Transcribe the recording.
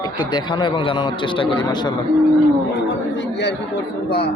একটু দেখানো এবং জানানোর চেষ্টা করি মাশাআল্লাহ। আর কি করছুন বা।